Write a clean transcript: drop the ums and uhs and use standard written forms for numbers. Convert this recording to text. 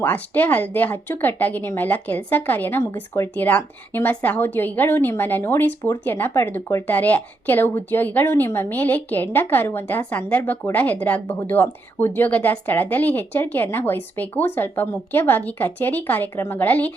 ಅಷ್ಟೇ ಅಲ್ಲದೆ ಅಚ್ಚುಕಟ್ಟಾಗಿ ನಿಮ್ಮೆಲ್ಲ ಕೆಲಸ ಕಾರ್ಯನ ಮುಗಿಸ್ಕೊಳ್ತೀರಾ. ನಿಮ್ಮ ಸಹೋದ್ಯೋಗಿಗಳು ನಿಮ್ಮನ್ನು ನೋಡಿ ಸ್ಫೂರ್ತಿಯನ್ನು ಪಡೆದುಕೊಳ್ತಾರೆ. ಕೆಲವು ಉದ್ಯೋಗಿಗಳು ನಿಮ್ಮ ಮೇಲೆ ಕೆಂಡ ಕಾರುವಂತಹ ಸಂದರ್ಭ ಕೂಡ ಎದುರಾಗಬಹುದು. ಉದ್ಯೋಗದ ಸ್ಥಳದಲ್ಲಿ ಎಚ್ಚರಿಕೆಯನ್ನು ವಹಿಸಬೇಕು. ಸ್ವಲ್ಪ ಮುಖ್ಯವಾಗಿ ಕಚೇರಿ ಕಾರ್ಯಕ್ರಮಗಳಲ್ಲಿ.